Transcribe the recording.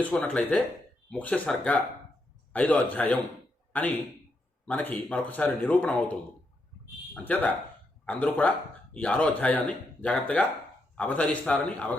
తెలుసుకున్నట్లయితే ముఖ్య సర్గ 5వ అధ్యాయం అని మనకి మరొకసారి నిరూపణ అవుతుంది. అంచేత అందరూ కూడా ఈ 6వ అధ్యాయాన్ని జాగ్రత్తగా అవతరిస్తారని,